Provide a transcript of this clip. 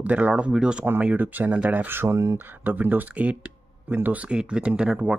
There are a lot of videos on my YouTube channel that I have shown the Windows 8 with internet.